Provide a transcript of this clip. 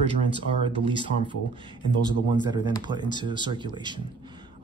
Refrigerants are the least harmful, and those are the ones that are then put into circulation.